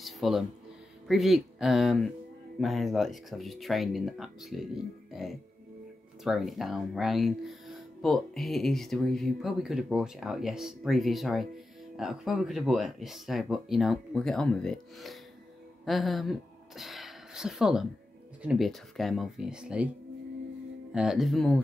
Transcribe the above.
Fulham preview. My hair's like this because I've just trained in absolutely throwing it down rain. But here is the review. Probably could have brought it out, yes, preview, sorry. I probably could have brought it out yesterday, but you know, we'll get on with it. So Fulham, it's going to be a tough game, obviously. Livermore.